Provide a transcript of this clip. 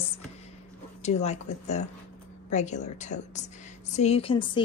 Do like with the regular totes. So you can see.